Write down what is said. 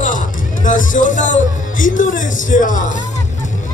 Nasional Indonesia.